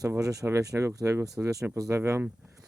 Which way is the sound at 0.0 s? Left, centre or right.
Right.